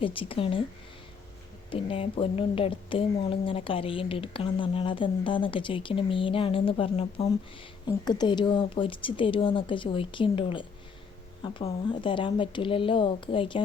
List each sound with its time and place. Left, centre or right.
0.0 s a woman's voice: left
1.7 s a woman's voice: left